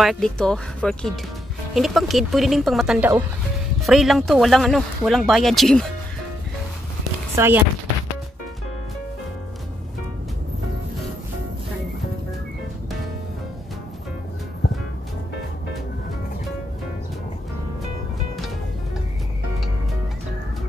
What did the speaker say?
Park dito for kid. Hindi pang kid, pwede din pang matanda oh. Free lang to, walang ano, walang bayad gym. So ayan.